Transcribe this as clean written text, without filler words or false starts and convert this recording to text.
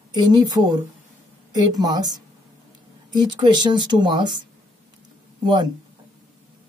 Any 4, 8 marks. Each questions 2 marks. 1.